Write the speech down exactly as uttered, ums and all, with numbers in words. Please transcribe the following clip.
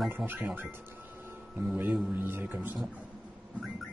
enclencherez en fait. Donc vous voyez, vous le lisez comme ça.